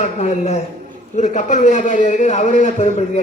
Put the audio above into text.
இல்லை, இவர் கப்பல் வியாபாரியாக இருக்கார், அவரே நான் பெருமைப்படுத்திக்கிறார்.